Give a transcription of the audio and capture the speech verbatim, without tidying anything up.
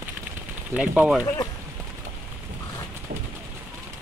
Black power.